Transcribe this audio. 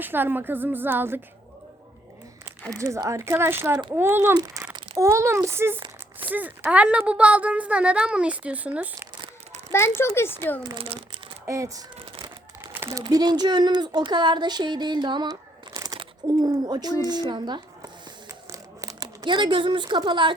Arkadaşlar, makasımızı aldık. Açacağız arkadaşlar. Oğlum. Oğlum, siz her labubu aldığınızda neden bunu istiyorsunuz? Ben çok istiyorum onu. Evet. Birinci ürünümüz o kadar da şey değildi ama. Oo, açıyoruz şu anda. Ya da gözümüz kapalı.